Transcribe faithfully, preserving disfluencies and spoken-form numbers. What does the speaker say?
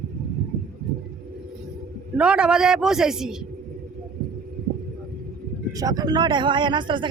নটা বাজে পৌঁছাইছি, সকাল নটায় হয়। নাস্তা।